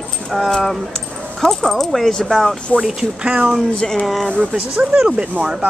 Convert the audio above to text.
Coco weighs about 42 pounds and Rufus is a little bit more, about